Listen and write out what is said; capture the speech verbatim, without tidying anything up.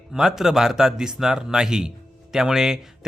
मात्र भारतात दिसणार नाही. त्यामुळे.